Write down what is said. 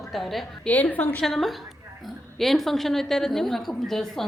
ಹೋಗ್ತಾವ್ರೆ. ಏನು ಫಂಕ್ಷನ್ ಅಮ್ಮ? ಏನು ಫಂಕ್ಷನ್ ಹೋಗ್ತಾ ಇರೋದು ನೀವು? ದೇವಸ್ಥಾನ.